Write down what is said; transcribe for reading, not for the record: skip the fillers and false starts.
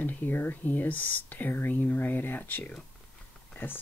And here he is staring right at you.